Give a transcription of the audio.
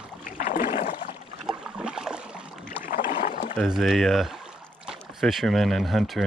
As a fisherman and hunter